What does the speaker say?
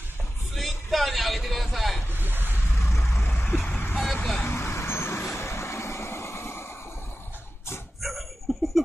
ツイッターに上げてください。早く。